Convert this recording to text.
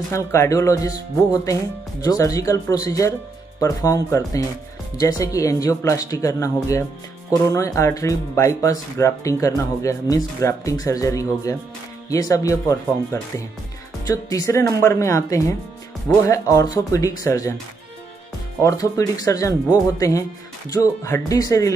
Cardiologist वो होते हैं जो surgical procedure perform करते हैं, जैसे कि एंजियोप्लास्टी करना हो गया, coronary artery bypass grafting करना हो गया, means grafting surgery हो गया, ये सब ये परफॉर्म करते हैं। जो तीसरे नंबर में आते हैं वो है orthopaedic surgeon. Orthopaedic surgeon वो होते हैं जो हड्डी से